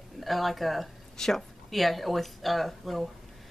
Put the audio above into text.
Like a shelf. Yeah, with a little.